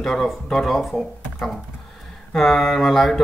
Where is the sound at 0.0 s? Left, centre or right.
Centre.